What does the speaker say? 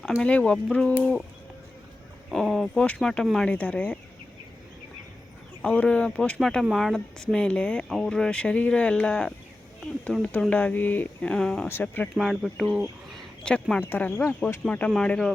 ಆಮೇಲೆ ಒಬ್ಬರು ಪೋಸ್ಟ್ಮಾರ್ಟಮ್ ಮಾಡಿದ್ದಾರೆ. ಅವರು ಪೋಸ್ಟ್ಮಾರ್ಟಮ್ ಮಾಡಿದ್ಮೇಲೆ ಅವರ ಶರೀರ ಎಲ್ಲ ತುಂಡು ತುಂಡಾಗಿ ಸಪ್ರೇಟ್ ಮಾಡಿಬಿಟ್ಟು ಚೆಕ್ ಮಾಡ್ತಾರಲ್ವ, ಪೋಸ್ಟ್ಮಾರ್ಟಮ್ ಮಾಡಿರೋ.